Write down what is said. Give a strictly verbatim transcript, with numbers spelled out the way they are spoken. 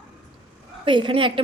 তো এখানে একটা।